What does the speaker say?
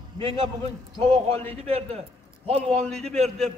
Menga bugun chovog'onlikni berdi, polvonlikni berdi deb.